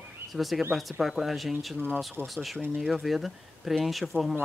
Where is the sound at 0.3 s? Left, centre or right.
Centre.